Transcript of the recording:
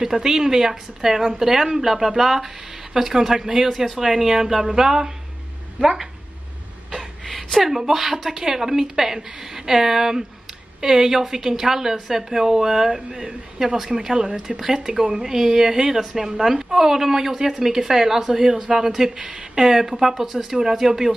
Flyttat in, vi accepterar inte den, bla bla bla. Varit i kontakt med Hyresgästföreningen, bla bla bla. Va? Selma bara attackerade mitt ben. Jag fick en kallelse på, ja vad ska man kalla det, typ rättegång i hyresnämnden. Och de har gjort jättemycket fel, alltså hyresvärden typ, på pappret så stod det att jag bor